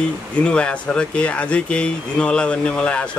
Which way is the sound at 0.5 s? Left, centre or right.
Centre.